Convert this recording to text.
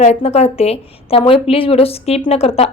प्रयत्न करते, त्यामुळे please video skip न करता.